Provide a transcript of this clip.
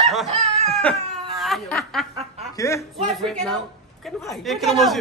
Quê? Ué, por que não? Por que não vai? E cremosinho?